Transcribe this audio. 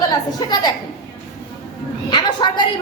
আছে সেটা দেখেন। আমার সরকারি।